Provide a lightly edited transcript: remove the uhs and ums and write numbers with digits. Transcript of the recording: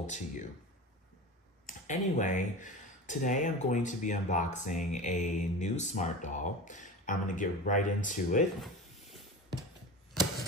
To you. Anyway, today I'm going to be unboxing a new Smartdoll. I'm going to get right into it.